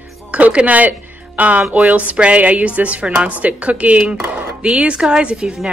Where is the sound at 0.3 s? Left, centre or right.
Right.